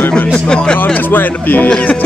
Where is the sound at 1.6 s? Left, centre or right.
Left.